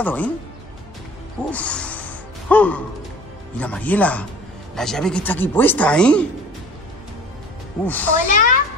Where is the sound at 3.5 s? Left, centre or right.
Centre.